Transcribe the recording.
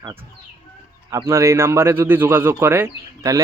আচ্ছা, আপনার এই নাম্বারে যদি যোগাযোগ করে তাহলে।